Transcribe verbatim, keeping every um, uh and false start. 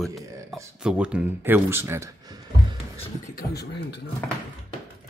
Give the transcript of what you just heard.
Yes. Up the wooden hills, Ned. So look, it goes round and up.